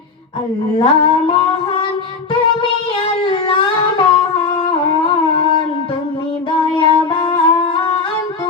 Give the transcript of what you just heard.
আল্লাহ মহান, তুমি আল্লাহ মহান, তুমি দয়াবান।